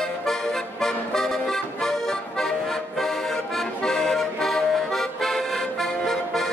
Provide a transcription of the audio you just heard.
(no speech)